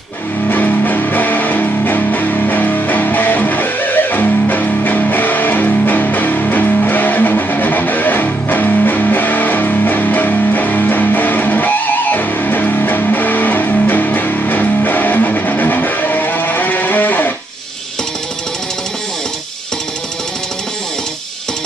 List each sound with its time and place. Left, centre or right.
0.5 s music: left